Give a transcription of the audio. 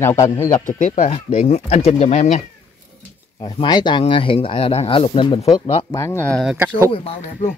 Nào cần thì gặp trực tiếp điện anh Chinh giùm em nha. Rồi, máy đang hiện tại là đang ở Lục Ninh, Bình Phước đó, bán cắt khúc. Bao đẹp luôn.